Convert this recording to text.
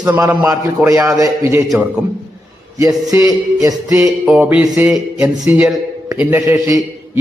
ശതമാനം മാർക്കിൽ കുറയാതെ വിജയിച്ചവർക്കും SC, ST, OBC, NCL, ഭിന്നശേഷി,